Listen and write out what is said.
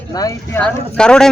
नाही, ते. कारोड आहे.